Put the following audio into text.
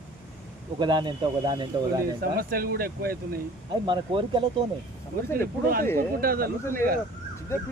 ఒకదాని ఎంత, ఒకదాని ఎంత, ఒకదాని ఎంత. సమస్యలు కూడా ఎక్కువ అవుతున్నాయి. అది మన కోరికలతోనే. సమస్యలు ఎప్పుడు అనుకోకుండా జరుగుతున్నాయి కదా. చిన్న.